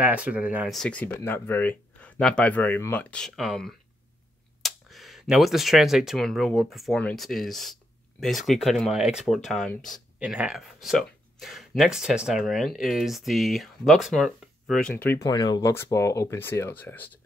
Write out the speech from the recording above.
Faster than the 960, but not by very much. Now, what this translates to in real world performance is basically cutting my export times in half. So, next test I ran is the Luxmark version 3.0 Luxball OpenCL test.